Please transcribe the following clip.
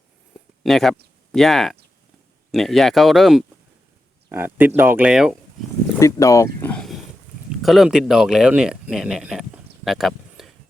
เนี่ยครับหญ้า เนี่ยหญ้าเขาเริ่ม ติดดอกแล้ว ติดดอก เขาเริ่มติดดอกแล้วเนี่ย นะครับ